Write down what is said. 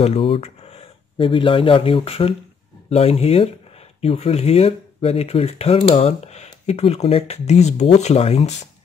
The load, maybe line or neutral, line here, neutral here. When it will turn on, it will connect these both lines.